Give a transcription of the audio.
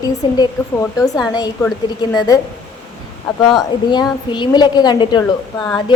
റിലേറ്റീവ്സിന്റെയൊക്കെ ഫോട്ടോസാണ് ഈ കൊടുത്തിരിക്കുന്നത്. അപ്പോൾ ഇത് ഞാൻ ഫിലിമിലൊക്കെ കണ്ടിട്ടുള്ളൂ. അപ്പോൾ.